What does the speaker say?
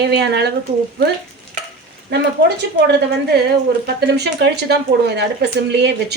தேவையான அளவுக்கு உப்பு. நம்ம பொடிச்சு போடுறத வந்து ஒரு 10 நிமிஷம் கழித்து தான் போடுவோம். இதை அடுப்பை சிம்லேயே வச்சு.